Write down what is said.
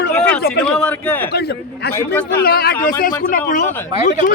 Cinema వరకే. ఆ swimming pool లో ఆ డ్రెస్ వేసుకున్నప్పుడు నువ్వు.